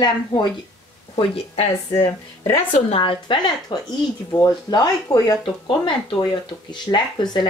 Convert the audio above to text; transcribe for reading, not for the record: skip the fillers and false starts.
Hogy ez rezonált veled, ha így volt, lájkoljatok, kommentoljatok, és legközelebb.